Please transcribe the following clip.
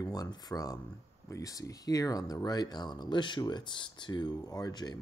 One from what you see here on the right, Alan Elishewitz, to R.J.